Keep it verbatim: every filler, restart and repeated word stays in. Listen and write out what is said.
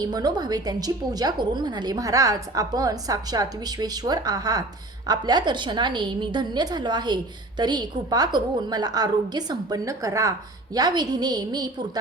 मनोभावे त्यांची पूजा करून म्हणाले, महाराज, आपण साक्षात विश्वेश्वर आहात. आपल्या दर्शनाने मी धन्य झालो आहे. तरी कृपा करून मला आरोग्य संपन्न करा. या विधीने मी पुरता.